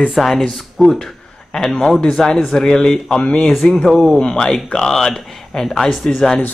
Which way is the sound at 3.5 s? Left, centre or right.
Centre.